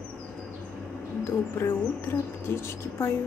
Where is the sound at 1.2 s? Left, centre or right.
Left.